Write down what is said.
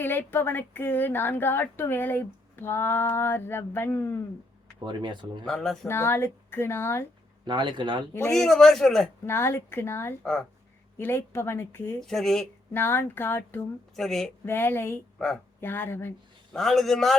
இழைப்பவனுக்கு நான் காட்டும் வேலை பாரவன். பொறுமையா சொல்லுங்க. நல்லா சொல்லு. நாளுக்கு நாள். நாளுக்கு நாள். புரியுற மாதிரி சொல்லு. நாளுக்கு நாள் ஆ. இழைப்பவனுக்கு சரி. நான் காட்டும் சரி. வேலை ஆ. யாரவன்? நாளுக்கு நாள்.